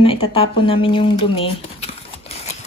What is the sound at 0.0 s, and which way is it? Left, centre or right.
Speech, centre.